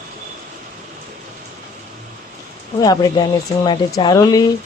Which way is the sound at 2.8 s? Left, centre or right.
Centre.